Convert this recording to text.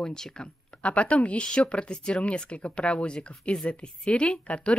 Гонщика. А потом еще протестируем несколько паровозиков из этой серии, которые